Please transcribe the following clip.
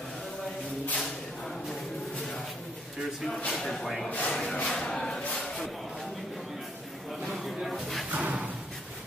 Seriously, looks like you're playing.